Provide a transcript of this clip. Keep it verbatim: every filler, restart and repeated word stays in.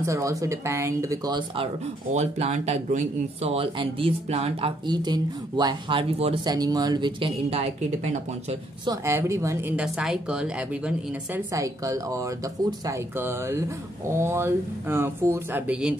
Are also depend because our all plant are growing in soil, and these plant are eaten by herbivorous animal, which can indirectly depend upon soil. So everyone in the cycle, everyone in a cell cycle or the food cycle, all uh, foods are begin.